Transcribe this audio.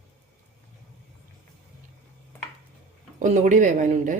ഒന്നുകൂടി വേവാനുണ്ട്.